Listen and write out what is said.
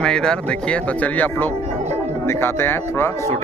मैं इधर देखिए, तो चलिए आप लोग दिखाते हैं थोड़ा शूटिंग।